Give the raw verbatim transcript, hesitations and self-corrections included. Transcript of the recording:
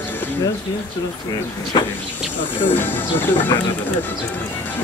Сейчас я здравствуйте.